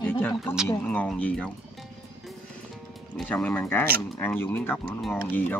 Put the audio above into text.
Vậy chứ tự nhiên nó ngon gì đâu. Rồi xong em ăn cá em ăn vô miếng cóc nữa nó ngon gì đâu.